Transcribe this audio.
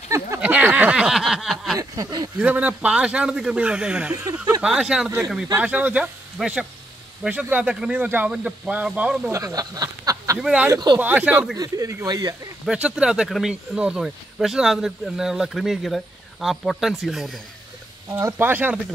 ഇതവനെ പാഷാണത്തിൽ കൃമി എന്ന് പറഞ്ഞാൽ ഇവനാ പാഷാണത്തിലെ കൃമി. പാഷാണം വെച്ചാൽ വിഷം, വിഷത്തിനകത്തെ കൃമി എന്ന് വെച്ചാൽ അവന്റെ പവർ എന്ന് ഓർത്ത് ഇവനാണ് പാഷാണത്തിൽ. എനിക്ക് വയ്യ. വിഷത്തിനകത്തെ കൃമി എന്ന് ഓർത്ത് പോയി. വിഷത്തിനകത്ത് ഉള്ള കൃമിയുടെ ആ പൊട്ടൻസി എന്ന് ഓർത്ത് പോകും. അതാണ് പാഷാണത്തിൽ.